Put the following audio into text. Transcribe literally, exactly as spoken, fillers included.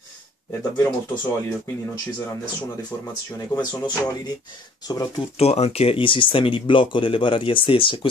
è davvero molto solido e quindi non ci sarà nessuna deformazione. Come sono solidi soprattutto anche i sistemi di blocco delle paratie stesse.